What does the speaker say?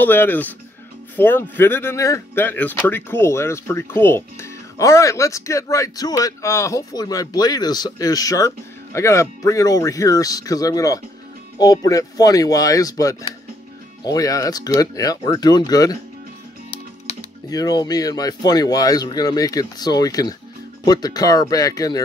That is form fitted in there. That is pretty cool. That is pretty cool. All right, let's get right to it. Hopefully my blade is sharp. I gotta bring it over here because I'm gonna open it funny wise, but oh yeah, that's good. Yeah, we're doing good. You know me and my funny wise, we're gonna make it so we can put the car back in there.